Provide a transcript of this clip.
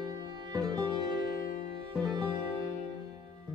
(no speech)